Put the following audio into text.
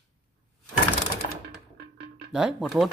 Đấy, 1V.